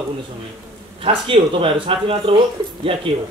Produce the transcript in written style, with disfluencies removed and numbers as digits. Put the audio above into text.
कुनै समय। खास के हो, तपाईँहरू साथी मात्र हो या के हो?